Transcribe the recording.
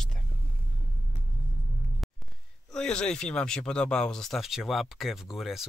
No jeżeli film Wam się podobał, zostawcie łapkę w górę.